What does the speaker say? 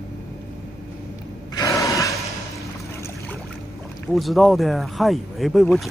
不知道的还以为被我捡。